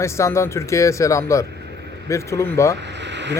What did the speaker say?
Yunanistan'dan Türkiye'ye selamlar. Bir tulumba.